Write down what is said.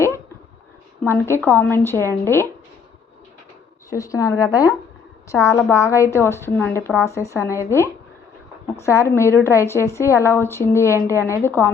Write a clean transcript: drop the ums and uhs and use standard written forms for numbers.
మనకి కామెంట్ చేయండి. చూస్తున్నారు కదా, చాలా బాగా అయితే వస్తుందండి ప్రాసెస్ అనేది. ఒకసారి మీరు ట్రై చేసి ఎలా వచ్చింది ఏంటి అనేది కామెంట్.